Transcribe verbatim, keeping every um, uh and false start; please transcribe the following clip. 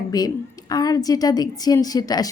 আর যেটা দেখছেন সেটা।